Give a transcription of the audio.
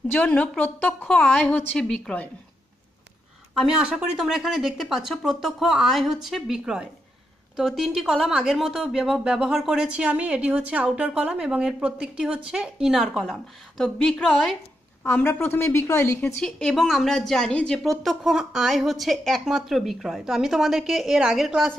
জন্য প্রত্যক্ষ আয় হচ্ছে বিক্রয়। আমি আশা করি তোমরা এখানে দেখতে পাচ্ছ প্রত্যক্ষ আয় হচ্ছে বিক্রয়। তো তিনটি কলাম আগের মতো ব্যবহার করেছি আমি, এটি হচ্ছে আউটার কলাম এবং এর প্রত্যেকটি হচ্ছে ইনার কলাম। তো বিক্রয়, আমরা প্রথমে বিক্রয় লিখেছি এবং আমরা জানি যে প্রত্যক্ষ আয় হচ্ছে একমাত্র বিক্রয়। তো আমি তোমাদেরকে এর আগের ক্লাসে